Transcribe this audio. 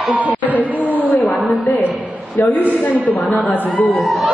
이렇게 대구에 왔는데 여유 시간이 또 많아가지고.